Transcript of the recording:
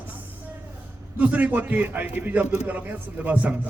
दुसरे एक वाक्य APJ Abdul Kalam या संदर्भात सांगतात.